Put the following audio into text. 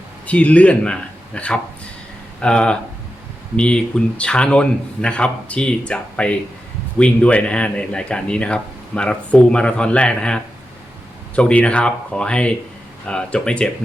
ที่เลื่อนมานะครับ มีคุณชานนท์นะครับที่จะไป วิ่งด้วยนะฮะในรายการนี้นะครับมารา full มาราธอนแรกนะฮะ โชคดีนะครับ ขอให้ จบไม่เจ็บ